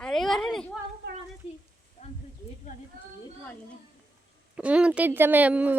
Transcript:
આ રવિવાર હે ને. તે તમે.